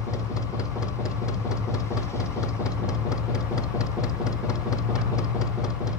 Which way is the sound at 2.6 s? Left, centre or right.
Left.